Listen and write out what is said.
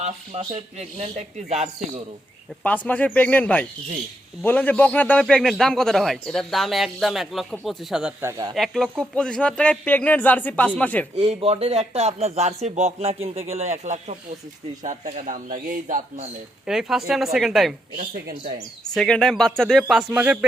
5 মাসের প্রেগনেন্ট একটি জার্সি গরু। 5 মাসের প্রেগনেন্ট ভাই? জি। বললেন যে বকনার দামে প্রেগনেন্ট, দাম কতটা ভাই? এটার দাম একদম 1,25,000 টাকা। 1,25,000 টাকায় প্রেগনেন্ট জার্সি 5 মাসের। এই বডির একটা আপনার জার্সি বকনা কিনতে গেলে 1,25-30 হাজার টাকা দাম লাগে এই জাত মানের। এটা ফার্স্ট টাইম না সেকেন্ড টাইম? এটা second time. Second time বাচ্চা দিয়ে 5 মাসের।